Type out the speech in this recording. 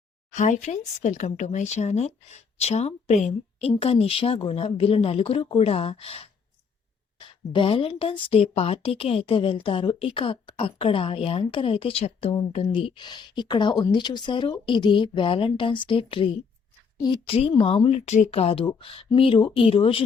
Hi friends, welcome to my channel. Cham, Prem ఇంకా నిషా, గుణ వీళ్ళ నలుగురు కూడా వ్యాలంటైన్స్ డే పార్టీకి అయితే వెళ్తారు. ఇక అక్కడ యాంకర్ అయితే చెప్తూ ఉంటుంది, ఇక్కడ ఉంది చూసారు, ఇది Valentine's day tree. ఈ ట్రీ మామూలు ట్రీ కాదు. మీరు ఈరోజు